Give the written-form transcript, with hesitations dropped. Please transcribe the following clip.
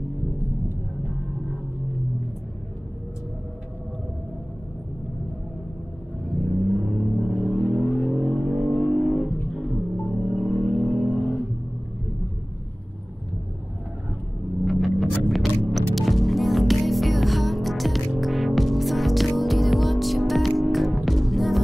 Nearly gave you a heart attack. Thought I told you to watch your back. Never.